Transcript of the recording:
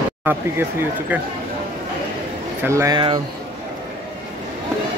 आप पी के फ्री हो चुके हैं, चल रहे हैं अब।